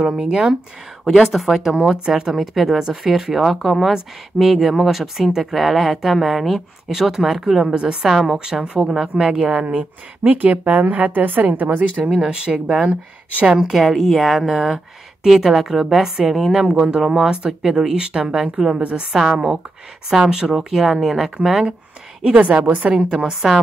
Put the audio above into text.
Igen, hogy azt a fajta módszert, amit például ez a férfi alkalmaz, még magasabb szintekre lehet emelni, és ott már különböző számok sem fognak megjelenni. Miképpen? Hát szerintem az isteni minőségben sem kell ilyen tételekről beszélni, nem gondolom azt, hogy például Istenben különböző számok, számsorok jelennének meg. Igazából szerintem a